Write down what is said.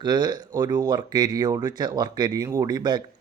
ഒരു വർക്ക് ഏരിയയും കൂടി ബാക്ക്.